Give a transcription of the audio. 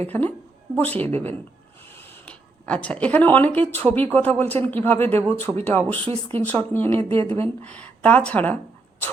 এখানে বসিয়ে দেবেন। আচ্ছা, এখানে অনেকেই ছবির কথা বলছেন কিভাবে দেব, ছবিটা অবশ্যই স্ক্রিনশট নিয়ে নিয়ে দিয়ে দেবেন। তাছাড়া।